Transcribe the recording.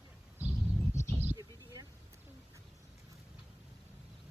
เก็บดีๆนะ